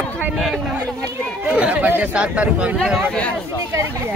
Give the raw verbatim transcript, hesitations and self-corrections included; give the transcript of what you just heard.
Birthday सात तारीख को।